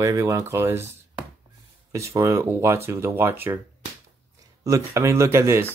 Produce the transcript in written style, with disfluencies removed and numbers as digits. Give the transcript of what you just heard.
Whatever you want to call this. It's for Uatu, the Watcher. Look, I mean, look at this.